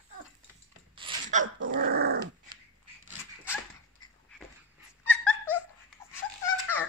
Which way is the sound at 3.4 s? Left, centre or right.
Centre.